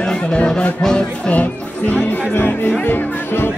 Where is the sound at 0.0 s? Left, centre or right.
Left.